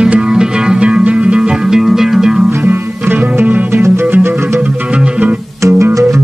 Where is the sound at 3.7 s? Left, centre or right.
Right.